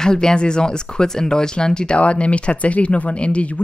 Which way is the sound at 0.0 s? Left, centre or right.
Centre.